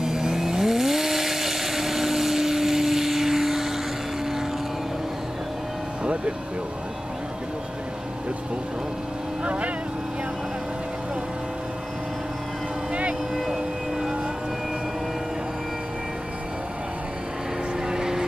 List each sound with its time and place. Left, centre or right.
0.0 s vehicle: centre
9.4 s boat: right
13.3 s vehicle: centre
17.8 s vehicle: centre